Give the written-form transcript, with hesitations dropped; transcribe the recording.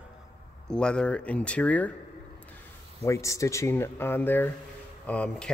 Leather interior, white stitching on there.